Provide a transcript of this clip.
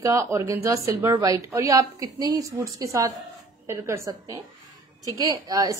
का organza silver white, और ये आप कितने ही सूट्स के साथ पेयर कर सकते हैं, ठीक है।